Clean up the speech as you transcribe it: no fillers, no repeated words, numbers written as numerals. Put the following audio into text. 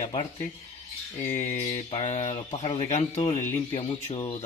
Aparte, para los pájaros de canto les limpia mucho.